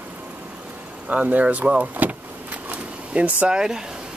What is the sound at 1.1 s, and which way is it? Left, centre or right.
Speech, right.